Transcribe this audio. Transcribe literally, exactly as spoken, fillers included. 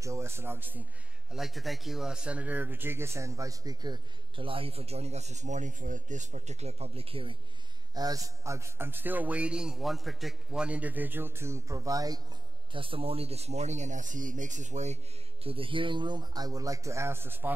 Joe S. San Augustine. I'd like to thank you, uh, Senator Rodriguez and Vice Speaker Terlaje, for joining us this morning for this particular public hearing. As I've, I'm still waiting one partic- one individual to provide testimony this morning, and as he makes his way to the hearing room, I would like to ask the sponsor.